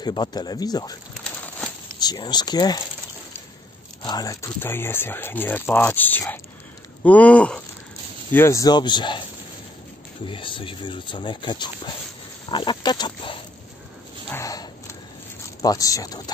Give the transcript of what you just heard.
Chyba telewizor. Ciężkie. Ale tutaj jest jak... Nie, patrzcie. Jest dobrze. Tu jest coś wyrzucone. Ketchup. Ale ketchup. Patrzcie tutaj.